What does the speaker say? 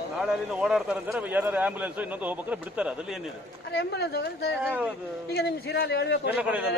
ನಾಳೆ ಅಲ್ಲಿಂದ ಓಡಾಡ್ತಾರೆ ಅಂದ್ರೆ ಯಾರು ಆಂಬುಲೆನ್ಸ್ ಇನ್ನೊಂದು ಹೋಗ್ಬೇಕಾದ್ರೆ ಬಿಡ್ತಾರೆ, ಅದ್ರಲ್ಲಿ ಏನಿದೆ? ಆಂಬುಲೆನ್ಸ್ ಈಗ ನಿಮ್ಮ ಶಿರಾಲಿ ಹೇಳ್ಬೇಕು. ಎಲ್ಲ ಕಡೆ.